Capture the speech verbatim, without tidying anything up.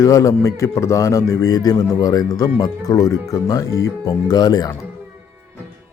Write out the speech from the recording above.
അമ്മയ്ക്ക് പ്രധാന നിവേദ്യം എന്ന് പറയുന്നത് മക്കളൊരുക്കുന്ന ഈ പൊങ്കാലയാണ്.